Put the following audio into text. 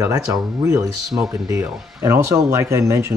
That's a really smoking deal. And also, like I mentioned